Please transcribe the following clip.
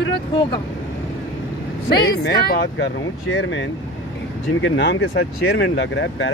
जरूरत होगा। मैं बात कर रहा हूँ चेयरमैन, जिनके नाम के साथ चेयरमैन लग रहा है।